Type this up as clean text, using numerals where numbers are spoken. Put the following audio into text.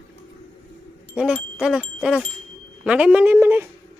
เร็วๆเต้เลยเต้เลย มาเร็วมาเร็วมาเร็ว